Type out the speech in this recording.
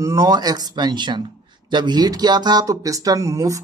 No expansion. जब heat किया था तो पिस्टन मूव।